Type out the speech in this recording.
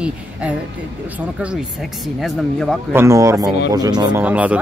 Što ono kažu i seksi, ne znam, i ovako. Pa normalno, bože, normalna mlada.